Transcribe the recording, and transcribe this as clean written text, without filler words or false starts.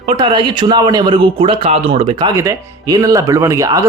ಒಟ್ಟಾರೆಯಾಗಿ ಚುನಾವಣೆಯವರೆಗೂ ಕೂಡ ಕಾದು ನೋಡಬೇಕಾಗಿದೆ ಏನೆಲ್ಲ ಬೆಳವಣಿಗೆ.